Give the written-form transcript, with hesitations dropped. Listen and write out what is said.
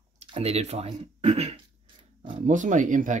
And they did fine. Most of my impact